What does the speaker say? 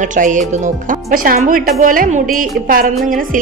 Try ചെയ്ത് നോക്കാം. അപ്പൊ ഷാമ്പു ഇട്ട പോലെ മുടി പറന്നിങ്ങനെ.